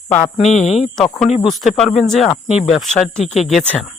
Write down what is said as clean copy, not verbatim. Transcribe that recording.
বা আপনি তখনই বুঝতে পারবেন যে আপনি ব্যবসায় টিকে গেছেন।